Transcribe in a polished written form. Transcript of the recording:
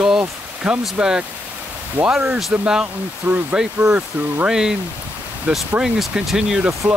Gulf, comes back, waters the mountain through vapor, through rain. The springs continue to flow.